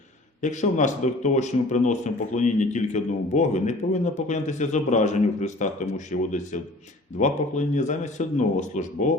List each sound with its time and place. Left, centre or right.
0.4 s a man's voice: left